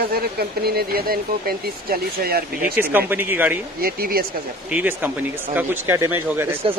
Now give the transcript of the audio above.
Sir company ने दिया था इनको 35-40 हजार। ये किस कंपनी की गाड़ी है? ये TVS का sir. TVS company इसका कुछ क्या डैमेज हो गया था? इसका?